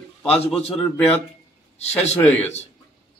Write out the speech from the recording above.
5 বছরের মেয়াদ শেষ হয়ে গেছে।